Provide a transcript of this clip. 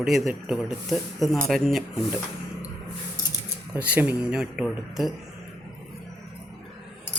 ഇതിട്ട് കൊടുത്ത് ഇത് നിറഞ്ഞുണ്ട്. കുറച്ച് മീനും ഇട്ട് കൊടുത്ത്.